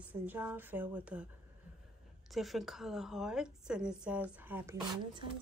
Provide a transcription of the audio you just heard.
Mason jar filled with the different color hearts, and it says Happy Valentine's.